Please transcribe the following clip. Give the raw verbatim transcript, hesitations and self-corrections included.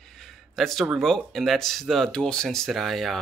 That's the remote, and that's the DualSense that I uh,